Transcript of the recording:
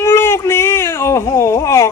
ลูกนี้ โอ้โห ออก